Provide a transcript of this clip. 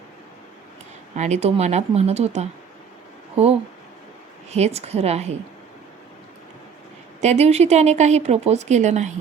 आणि तो मनात म्हणत होता, हो, हेच खरं आहे. त्या दिवशी त्याने काही प्रपोज केलं नाही.